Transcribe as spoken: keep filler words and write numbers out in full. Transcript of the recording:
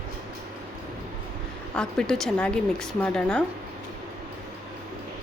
ಹಾಕ್ಬಿಟ್ಟು ಚೆನ್ನಾಗಿ ಮಿಕ್ಸ್ ಮಾಡೋಣ.